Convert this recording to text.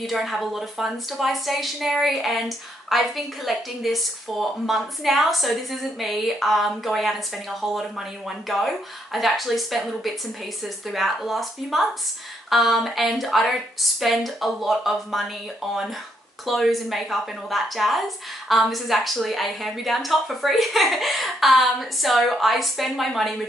You don't have a lot of funds to buy stationery, and I've been collecting this for months now, so this isn't me going out and spending a whole lot of money in one go. I've actually spent little bits and pieces throughout the last few months, and I don't spend a lot of money on clothes and makeup and all that jazz. This is actually a hand-me-down top for free. So I spend my money